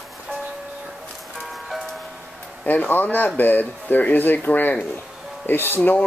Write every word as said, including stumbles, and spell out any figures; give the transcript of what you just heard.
And on that bed, there is a granny, a snoring.